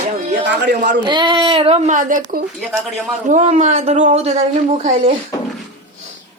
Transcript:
એક આકડીઓ મારું ને. એ રોમા દેખું. એક આકડીઓ મારું. રોમા તો રો આવતો તારે લીંબુ ખાઈ લે.